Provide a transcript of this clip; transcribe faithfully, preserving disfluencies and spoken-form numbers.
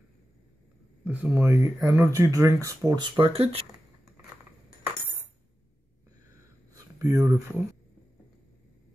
This is my energy drink sports package. It's beautiful.